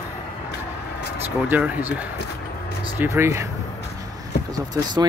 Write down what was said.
Let's go there. It's slippery because of the snow.